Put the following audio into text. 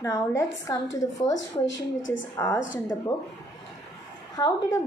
Now let's come to the first question which is asked in the book. How did a